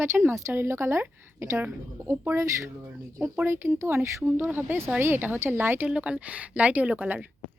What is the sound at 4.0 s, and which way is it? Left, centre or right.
Speech, right.